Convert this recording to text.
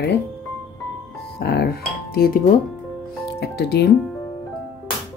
আর দিয়ে দিব একটা ডিম।